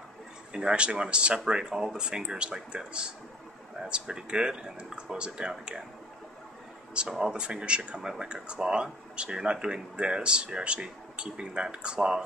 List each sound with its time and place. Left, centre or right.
0.5 s speech: centre
6.9 s speech: centre